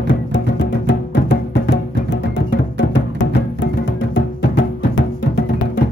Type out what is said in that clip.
(no speech)